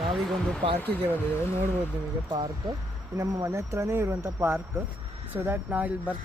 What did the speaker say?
ನಾವೀಗ ಒಂದು ಪಾರ್ಕಿಗೆ ಬಂದಿದ್ದೇವೆ. ನೋಡ್ಬೋದು ನಿಮಗೆ ಪಾರ್ಕ್, ನಮ್ಮ ಮನೆ ಹತ್ರನೇ ಇರುವಂಥ park. So that ನಾವು ಇಲ್ಲಿ.